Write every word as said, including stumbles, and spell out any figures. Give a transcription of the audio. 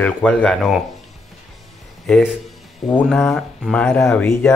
El cual ganó. Es una maravilla.